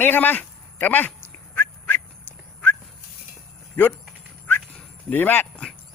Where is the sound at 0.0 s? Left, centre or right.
Left.